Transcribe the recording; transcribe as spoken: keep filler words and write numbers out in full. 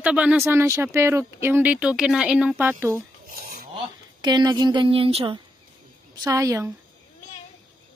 Taba na sana siya pero yung dito kinain ng pato. Kaya naging ganyan siya. Sayang.